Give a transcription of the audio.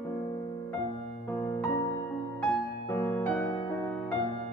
(no speech)